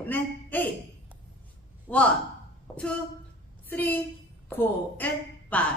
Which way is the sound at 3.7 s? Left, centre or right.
Centre.